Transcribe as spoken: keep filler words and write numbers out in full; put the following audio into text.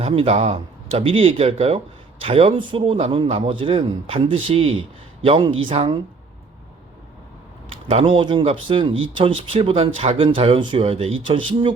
합니다. 자, 미리 얘기할까요? 자연수로 나눈 나머지는 반드시 영 이상, 나누어 준 값은 이천십칠보단 작은 자연수여야 돼. 이천십육.